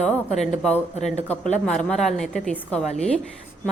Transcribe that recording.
ఒక 2 కప్పుల మరమరాలను అయితే తీసుకోవాలి.